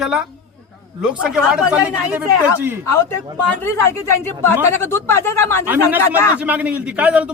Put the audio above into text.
त्याला लोकसंख्या वाढत चालली की तिथे बिबट्याची. अहो, ते मांजरी सारखी त्यांची, त्यांना का दूध पाजेल का मांजरी आम्ही सारखी आता? नसबंदीची मागणी केली, काय झालं?